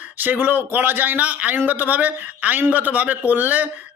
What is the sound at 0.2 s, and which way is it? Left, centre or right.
Speech, right.